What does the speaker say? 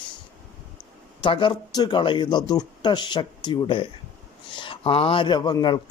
തകർത്ത് കളയുന്ന ദുഷ്ടശക്തിയുടെ ആരവങ്ങൾ.